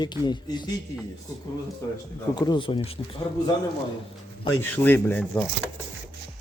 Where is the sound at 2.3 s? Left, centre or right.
Centre.